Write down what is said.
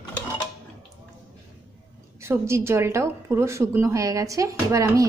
সবজির জলটাও পুরো শুকনো হয়ে গেছে। এবার আমি